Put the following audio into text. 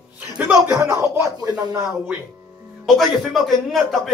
Whimau ke hanga hoko atu e na ngā ue. O kai ke whimau ke ngata pe.